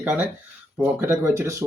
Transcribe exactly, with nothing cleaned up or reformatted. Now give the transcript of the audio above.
ആണ്. പോക്കറ്റൊക്കെ വെച്ചിട്ട്.